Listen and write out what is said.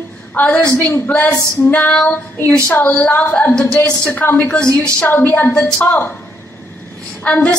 others being blessed now, you shall laugh at the days to come because you shall be at the top. And this